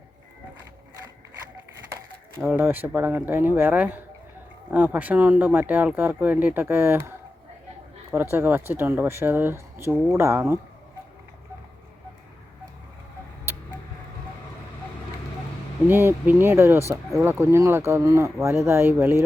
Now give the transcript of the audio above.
അവളുടെ വിശപ്പടങ്ങട്ടെ. ഇനി വേറെ ഭക്ഷണമുണ്ട്, മറ്റേ ആൾക്കാർക്ക് വേണ്ടിയിട്ടൊക്കെ കുറച്ചൊക്കെ വച്ചിട്ടുണ്ട്. പക്ഷെ അത് ചൂടാണ്. ഇനി പിന്നീടൊരു ദിവസം ഇവളെ കുഞ്ഞുങ്ങളൊക്കെ ഒന്ന് വലുതായി വെളിയിൽ.